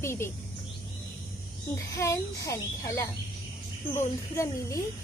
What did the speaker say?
বিবেক। ধ্যান ধ্যান খেলা, বন্ধুরা মিলে।